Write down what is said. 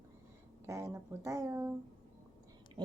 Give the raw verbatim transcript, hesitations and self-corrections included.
Kain na po tayo.